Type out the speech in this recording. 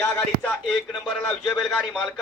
या गाडीचा एक नंबरला विजय बैलगाडी मालका.